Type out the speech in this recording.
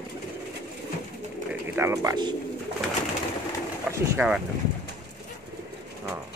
Oke, kita lepas. Persis kawan. Oh.